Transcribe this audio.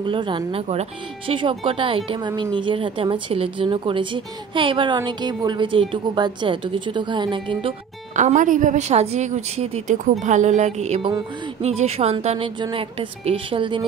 রান্না করা, সেই সবকটা আইটেম আমি নিজের হাতে আমার ছেলের জন্য করেছি। হ্যাঁ, এবার অনেকেই বলবে যে এইটুকু বাচ্চা এত কিছু তো খায় না, কিন্তু আমার এইভাবে সাজিয়ে গুছিয়ে দিতে খুব ভালো লাগে এবং নিজের সন্তানের জন্য একটা স্পেশাল দিনে।